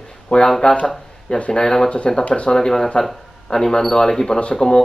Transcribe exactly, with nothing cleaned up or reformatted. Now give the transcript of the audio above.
Juega en casa y al final eran ochocientas personas que iban a estar animando al equipo. No sé cómo.